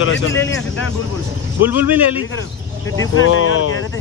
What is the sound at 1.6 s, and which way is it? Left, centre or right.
Speech, centre.